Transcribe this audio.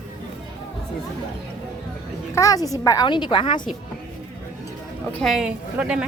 40 บาท ค่ะ40 บาท เอานี่ดีกว่า50โอเค ลดได้ไหม